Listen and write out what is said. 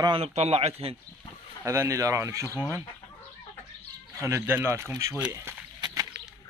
ارانب طلعتهن، هذني الارانب شوفوهن، خلينا ندنا لكم شوي.